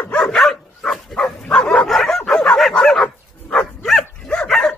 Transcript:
(no speech)